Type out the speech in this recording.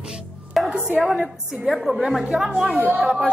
Que se ela se der problema aqui, ela morre. Ela pode.